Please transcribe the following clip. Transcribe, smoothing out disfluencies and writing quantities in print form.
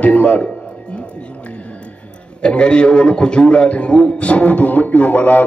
Din maɗo en gari e on ko juurade ndu suudu moƴƴuru malaɗo.